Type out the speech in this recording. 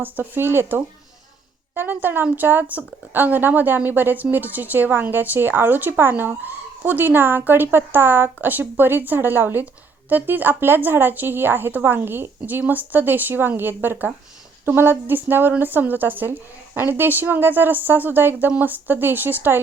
मस्त फील येतो. त्यानंतर आमच्याच अंगणामध्ये आम्ही बरेच मिरचीचे, वांग्याचे, आळूची पानं, पुदिना, कढीपत्ता अशी बरीच झाडं लावलीत. तर तीच आपल्याच झाडाची ही आहेत वांगी, जी मस्त देशी वांगी आहेत बरं का. तुम्हाला दिसण्यावरूनच समजत असेल. आणि देशी वांग्याचा रस्सासुद्धा एकदम मस्त देशी स्टाईल.